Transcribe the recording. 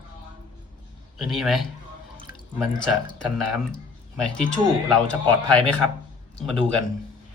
อันนี้ไหม มันจะกันน้ำไหมทิชชู่เราจะปลอดภัยไหมครับ มาดูกัน